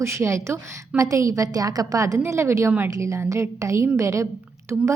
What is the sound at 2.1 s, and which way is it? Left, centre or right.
A woman's voice, right.